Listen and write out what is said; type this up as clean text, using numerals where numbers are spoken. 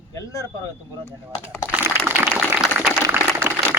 ಎಲ್ಲರ ಪರವಾಗಿ ತುಂಬ ಧನ್ಯವಾದ.